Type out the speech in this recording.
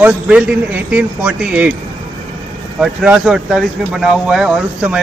Was built in 1848, 1848 में बना हुआ है और उस समय।